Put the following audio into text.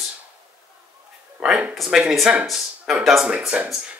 Right? Doesn't make any sense. No, it does make sense.